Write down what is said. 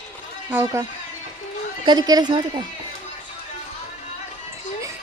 हो का? कधी केलंच नव्हतं काय?